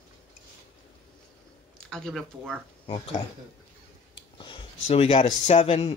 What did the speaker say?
I'll give it a 4. Okay. So we got a 7